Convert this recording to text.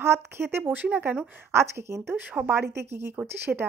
ভাত খেতে বসি না কেন, আজকে কিন্তু সব বাড়িতে কী কী করছি সেটা।